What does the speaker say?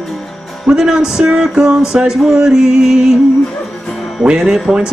With an uncircumcised Woody. When it points.